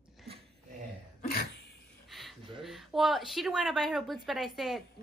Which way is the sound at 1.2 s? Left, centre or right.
Left.